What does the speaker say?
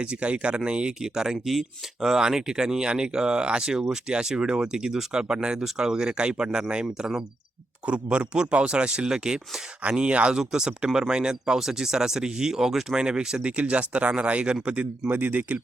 काही कारण नाही आहे की, कारण की अनेक ठिकाणी अनेक असे गोष्टी, असे व्हिडिओ होते की दुष्काळ पडणार आहे, दुष्काळ वगैरे काही पडणार नाही मित्रांनो. खूप भरपूर पावसाळा शिल्लक आहे आणि अजून तर सप्टेंबर महिन्यात पावसाची सरासरी ही ऑगस्ट महिन्यापेक्षा देखील जास्त राहणार आहे. गणपतीमध्ये देखील.